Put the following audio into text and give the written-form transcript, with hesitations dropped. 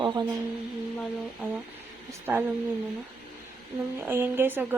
Ako ng malo, ano, basta alam niyo na, no? Alam niyo, ayan guys,